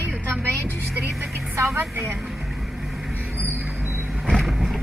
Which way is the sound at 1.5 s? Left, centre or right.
Right.